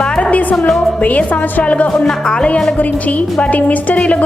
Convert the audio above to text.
భారతదేశంలో 1000 సంవత్సరాలుగా ఉన్న ఆలయాల గురించి, వాటి మిస్టరీల.